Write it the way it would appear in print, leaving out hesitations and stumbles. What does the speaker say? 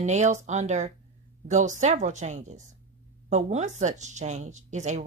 Nails undergo several changes, but one such change is a